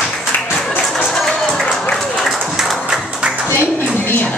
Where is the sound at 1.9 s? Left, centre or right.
Centre.